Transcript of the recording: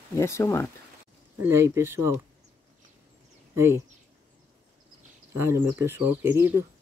Esse é o mato. Olha aí, pessoal. Aí. Olha, meu pessoal querido.